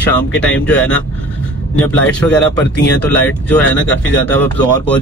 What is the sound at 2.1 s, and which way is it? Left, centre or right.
Speech, centre.